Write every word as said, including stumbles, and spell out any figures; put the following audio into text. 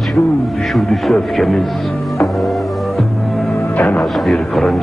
Çığ düşürdüyse öfkemiz, en az bir karınca.